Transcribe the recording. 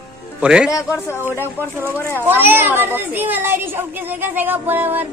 পরে ওটা করছিল পরে আমার জিমেল আইডি সব কিছু গেছে, পরে আমার।